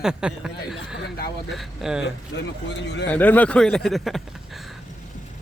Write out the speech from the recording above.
เรื่องดาวอะ เออ เดินมาคุยกันอยู่เลย เดินมาคุยเลย.